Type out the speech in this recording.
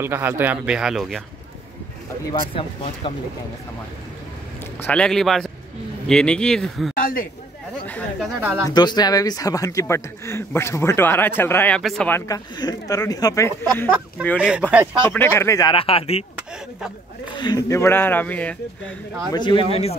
का हाल तो यहाँ पे बेहाल हो गया। अगली बार से हम बहुत कम लेके आएंगे सामान। साले अगली बार से ये नहीं कि डाल दे। अरे हल्का सा डाला। दोस्तों यहाँ पे भी सामान की बंटवारा चल रहा है यहाँ पे सामान का। तरुण यहाँ पे मेयोनीज अपने घर ले जा रहा है आधी। ये बड़ा हरामी है। बची हुई मेयोनीज।